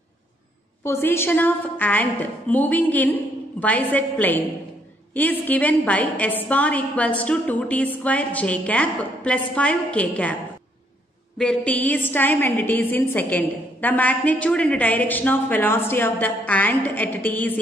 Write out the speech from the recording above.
Position of ant moving in YZ plane is given by S bar equals to 2t square j cap plus 5k cap, where t is time and it is in second. The magnitude and direction of velocity of the ant at t is